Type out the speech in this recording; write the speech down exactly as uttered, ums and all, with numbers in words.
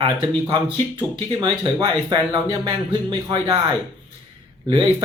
อาจจะมีความคิดฉุกคิดขึ้นมาเฉยๆว่าไอ้แฟนเราเนี่ยแม่งพึ่งไม่ค่อยได้ หรือไอ้